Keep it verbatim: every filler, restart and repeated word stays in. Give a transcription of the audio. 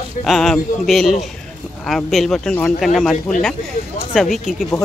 Bell bell button on करना मत भूलना सभी, क्योंकि बहुत।